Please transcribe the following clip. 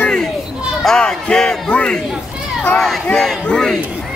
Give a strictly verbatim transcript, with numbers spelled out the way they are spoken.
I can't breathe. I can't breathe.